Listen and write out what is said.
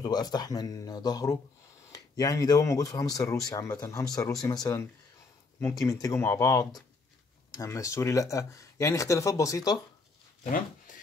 بتبقى افتح من ظهره. يعني ده هو موجود في الهامستر الروسي عامة. الهامستر الروسي مثلا ممكن ينتجوا مع بعض، اما السوري لأ، يعني اختلافات بسيطة. تمام.